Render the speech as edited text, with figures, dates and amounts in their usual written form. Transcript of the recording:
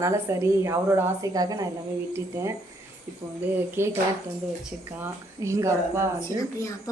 அதனால் சரி, அவரோட ஆசைக்காக நான் எல்லாமே வெட்டிட்டேன். இப்போ வந்து கேக்கெல்லாம் எடுத்து வந்து வச்சுருக்கான். எங்கள் அப்பா வந்து.